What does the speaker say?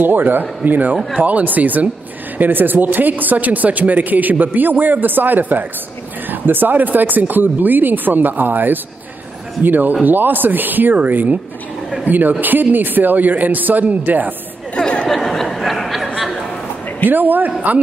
Florida, pollen season. And it says, well, take such and such medication, but be aware of the side effects. The side effects include bleeding from the eyes, loss of hearing, kidney failure, and sudden death. You know what? I'm